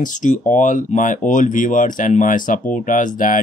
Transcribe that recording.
Thanks to all my old viewers and my supporters that